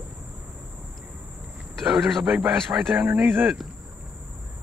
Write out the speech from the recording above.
Dude, there's a big bass right there underneath it.